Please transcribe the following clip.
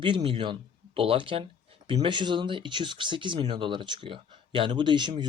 1 milyon dolarken 1500 adımda 248 milyon dolara çıkıyor. Yani bu değişim.